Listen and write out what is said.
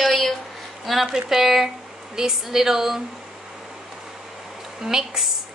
Show you. I'm gonna prepare this little mix.